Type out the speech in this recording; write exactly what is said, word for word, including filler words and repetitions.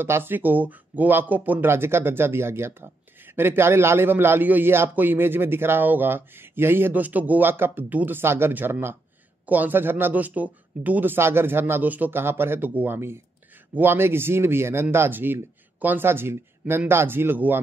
सतासी को गोवा को पूर्ण राज्य का दर्जा दिया गया था। मेरे प्यारे लाल एवं लालियों, ये आपको इमेज में दिख रहा होगा, यही है दोस्तों गोवा का दूध सागर झरना। कौन सा झरना दोस्तों? दूध सागर झरना दोस्तों कहां पर है? तो गोवा में है। गोवा में एक झील भी है, नंदा झील। कौन सा झील? नंदा झील गोवा।